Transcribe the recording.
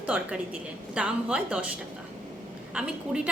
তরকারি দিলে দাম হয় 10 টাকা। আমি 20।